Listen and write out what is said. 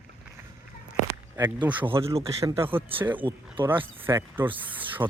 একদম সহজ লোকেশনটা হচ্ছে উত্তরা সেক্টর।